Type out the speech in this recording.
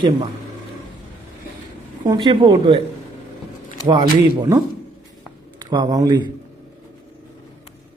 ဖြစ်မှာခွန်ဖြစ်ဖို့အတွက်ဝါလေးပေါ့နော်ဝါပေါင်းလေး။